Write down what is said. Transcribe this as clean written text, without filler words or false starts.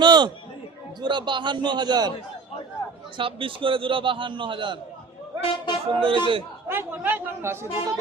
জোড়া 52,000, 26 করে জোড়া 52,000। খুব সুন্দর হয়েছে খাসি দুটো।